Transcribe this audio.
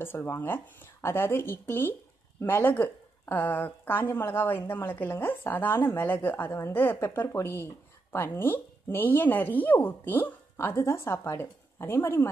சொல்லுவாங்க. அதாவது இட்லி, மிளகு, காஞ்ச மிளகாவை இந்த மிளகு இல்லைங்க, சாதாரண மிளகு, அதை வந்து பெப்பர் பொடி பண்ணி நெய்யை நிறைய ஊற்றி அதுதான் சாப்பாடு. அதே மாதிரி.